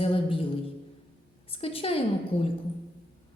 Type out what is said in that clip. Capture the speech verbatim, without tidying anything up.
Білий. Скачаємо кульку.